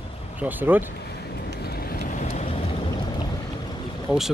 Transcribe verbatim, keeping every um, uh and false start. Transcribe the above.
Across the road. You've also